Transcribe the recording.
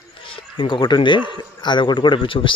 ఇంకొకటి ఉంది, అదొకటి కూడా ఇప్పుడు చూపిస్తాను.